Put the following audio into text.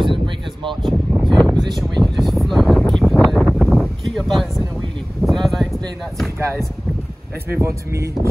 Using the brake as much, so you're in a position where you can just float and keep your balance in a wheelie. So now that I explained that to you guys, let's move on to me.